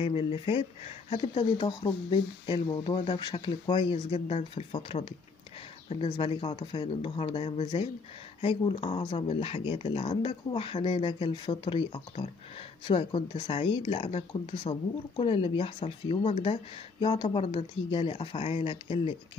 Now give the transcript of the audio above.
اللي فات، هتبتدي تخرج من الموضوع ده بشكل كويس جدا في الفترة دي. بالنسبة ليك عاطفيا النهاردة يا ميزان، هيكون أعظم الحاجات اللي عندك هو حنانك الفطري أكتر، سواء كنت سعيد لأنك كنت صبور. كل اللي بيحصل في يومك ده يعتبر نتيجة لأفعالك اللي.